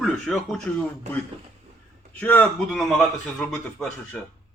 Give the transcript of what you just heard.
Що я хочу його вбити. Що я буду намагатися зробити в першу чергу?